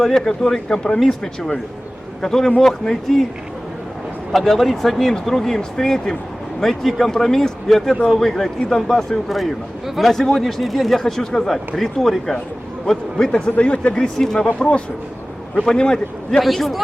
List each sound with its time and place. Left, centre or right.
0.0 s speech: centre
4.3 s speech: centre
16.4 s speech: centre